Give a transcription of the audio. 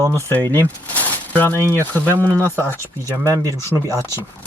Onu söyleyeyim. Şu an en yakın. Ben bunu nasıl açıp yiyeceğim? Ben bir şunu bir açayım.